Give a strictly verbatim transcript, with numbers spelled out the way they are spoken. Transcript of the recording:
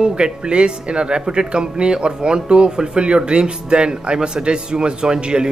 Get placed in a reputed company or want to fulfill your dreams, then I must suggest you must join G L U.